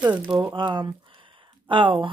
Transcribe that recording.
This, boo? Oh.